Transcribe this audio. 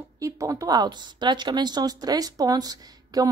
e ponto altos. Praticamente são os três pontos que eu